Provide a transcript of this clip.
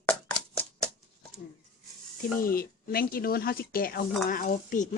ทีนี้แมงจีนูนเฮาสิแกะเอาหัวเอาปีก